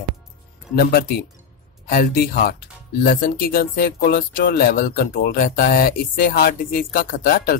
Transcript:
Number 3, healthy heart. लहसुन की गंध से cholesterol level control रहता है, इससे हार्ट डिजीज का खतरा टल।